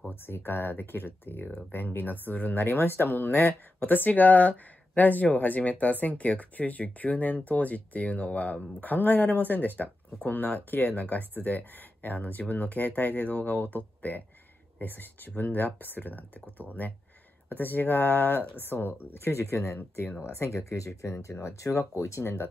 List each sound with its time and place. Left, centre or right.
0.1 s speech: left
19.8 s speech: left